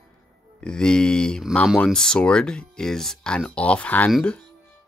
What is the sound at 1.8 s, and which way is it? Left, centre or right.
Speech, centre.